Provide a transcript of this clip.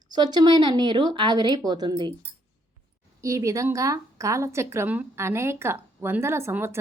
స్వచ్ఛమైన నీరు ఆవిరైపోతుంది. ఈ విధంగా కాలచక్రం అనేక వందల సంవత్సరాలు.